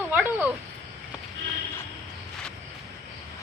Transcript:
ಓಡು.